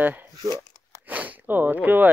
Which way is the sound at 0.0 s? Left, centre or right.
Right.